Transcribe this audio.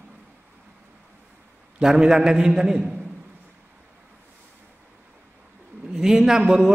ධර්මය දන්නේ නැති හින්දා නේද? ඉතින් හින්දා බොරු.